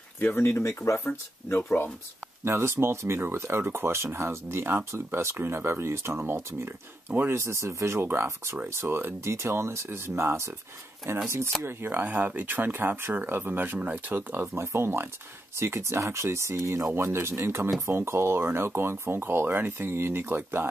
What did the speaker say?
If you ever need to make a reference, no problems. Now this multimeter, without a question, has the absolute best screen I've ever used on a multimeter. And what it is, is a visual graphics array. So a detail on this is massive. And as you can see right here, I have a trend capture of a measurement I took of my phone lines. So you could actually see, you know, when there's an incoming phone call or an outgoing phone call or anything unique like that.